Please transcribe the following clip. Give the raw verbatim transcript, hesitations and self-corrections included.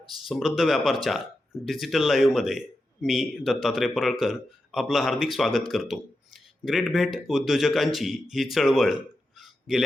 समृद्ध व्यापारच्या डिजिटल लाईव्हमध्ये मी दत्तात्रय परळकर आपलं हार्दिक स्वागत करतो. ग्रेट भेट उद्योजकांची ही चळवळ गेल्या.